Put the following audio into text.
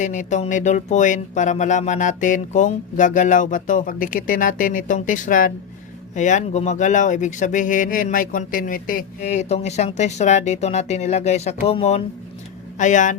Itong needle point para malaman natin kung gagalaw ba to. Pagdikitin natin itong test rod, ayan, gumagalaw, ibig sabihin may continuity. Itong isang test rod, dito natin ilagay sa common. Ayan.